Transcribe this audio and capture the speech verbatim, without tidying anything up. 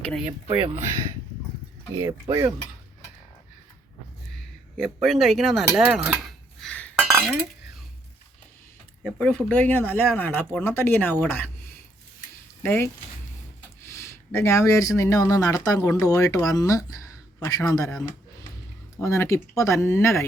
എപ്പോഴും എപ്പോഴും എപ്പോഴും കഴിക്കണത് നല്ലതാണ്. ഏ എപ്പോഴും ഫുഡ് കഴിക്കണത് നല്ലതാണാടാ, പൊണ്ണത്തടിയനാവൂടാ. ഡേയ് ഡേ, ഞാൻ വിചാരിച്ചു നിന്നെ ഒന്ന് നടത്താൻ കൊണ്ടുപോയിട്ട് വന്ന് ഭക്ഷണം തരാമെന്ന്. അപ്പോൾ നിനക്കിപ്പോൾ തന്നെ കഴി.